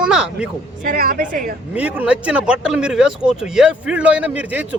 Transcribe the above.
మీకు సరే ఆపేసేయ్. మీకు నచ్చిన బట్టలు మీరు వేసుకోవచ్చు, ఏ ఫీల్డ్లో అయినా మీరు చేయొచ్చు.